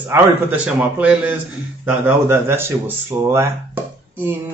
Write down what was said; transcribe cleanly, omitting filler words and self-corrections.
I already put that shit on my playlist. That shit was slapping.